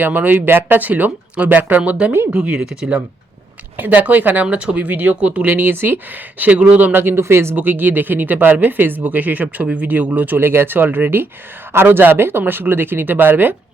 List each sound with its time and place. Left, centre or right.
0.0 s speech: right
3.8 s speech: right
6.4 s speech: centre